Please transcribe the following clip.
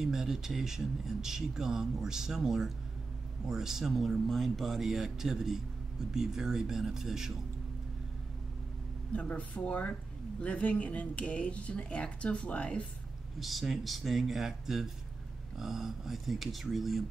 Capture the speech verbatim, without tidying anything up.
Meditation and Qigong or similar or a similar mind-body activity would be very beneficial. Number four, living an engaged and active life. Just staying active, uh, I think it's really important.